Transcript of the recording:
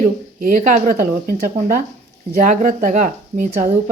మీరు ఏకాగ్రత లోపించకుండా జాగ్రత్తగా మీ చదువు.